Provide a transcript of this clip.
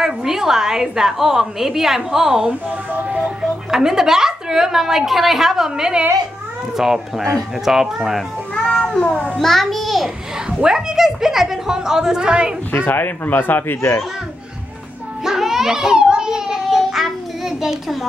I realized that, oh, maybe I'm home. I'm in the bathroom. I'm like, can I have a minute? It's all planned. It's all planned. Mommy. Where have you guys been? I've been home all this time. She's hiding from us, huh, PJ? Mom, yes. After the day tomorrow.